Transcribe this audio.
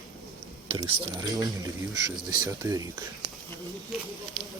300 гривень, Львів, 60 рік.